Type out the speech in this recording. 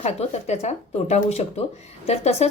खातो तर त्याचा तोटा होऊ शकतो. तर तसंच.